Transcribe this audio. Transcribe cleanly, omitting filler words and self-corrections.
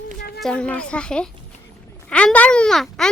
যখন মাছ আসে আমি পারবো মা।